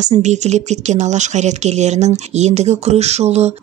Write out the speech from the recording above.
Белгілеп кеткен Алаш қайраткерлерінің ендігі күрес жолы.